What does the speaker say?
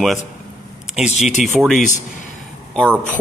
With these GT40s are